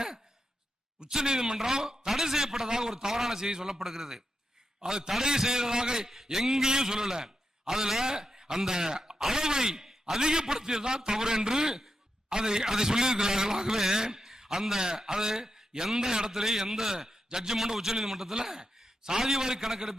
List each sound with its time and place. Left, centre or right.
0.9 s a man's voice: centre